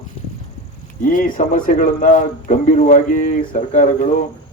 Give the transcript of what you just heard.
ಈ ಸಮಸ್ಯೆಗಳನ್ನ ಗಂಭೀರವಾಗಿ ಸರ್ಕಾರಗಳು.